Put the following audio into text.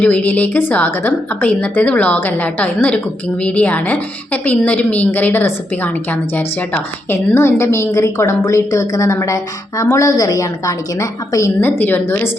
ഒരു വീഡിയോയിലേക്ക് സ്വാഗതം. അപ്പോൾ ഇന്നത്തേത് വ്ളോഗല്ല കേട്ടോ, ഇന്നൊരു കുക്കിംഗ് വീഡിയോ ആണ്. അപ്പോൾ ഇന്നൊരു മീൻകറിയുടെ റെസിപ്പി കാണിക്കാമെന്ന് വിചാരിച്ചു കേട്ടോ. എന്നും എന്റെ മീൻകറി കുടംപുളി ഇട്ട് വെക്കുന്ന നമ്മുടെ മുളക് കറിയാണ് കാണിക്കുന്നത്. അപ്പോൾ ഇന്ന് തിരുവനന്തപുരം.